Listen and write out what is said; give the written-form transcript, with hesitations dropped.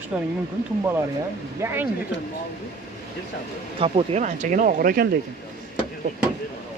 Ko'rishlaring mumkin, tumbalari ham yangi turibdi. Kapoti ham anchagina og'ir ekan lekin. Xo'p.